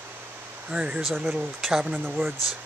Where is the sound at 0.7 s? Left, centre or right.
Right.